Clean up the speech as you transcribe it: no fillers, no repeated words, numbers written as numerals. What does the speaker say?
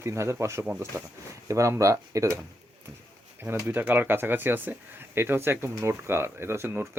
3550 টাকা। এবার আমরা এটা দেখেন, এখানে দুইটা কালার কাছাকাছি আছে। এটা হচ্ছে একদম নোট কালার, এটা হচ্ছে নোট।